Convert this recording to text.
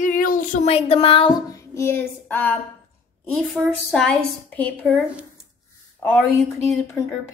Materials to make the model is A4 size paper, or you could use a printer.